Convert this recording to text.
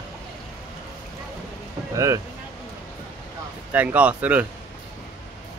Caij nkoj xwb lawm.